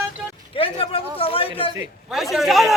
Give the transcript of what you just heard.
కేంద్ర ప్రభుత్వ వైఖరి.